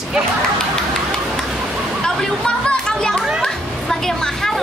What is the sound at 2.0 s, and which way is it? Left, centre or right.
Speech, centre.